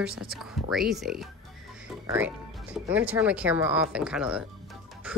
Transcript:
That's crazy. All right, I'm going to turn my camera off and kind of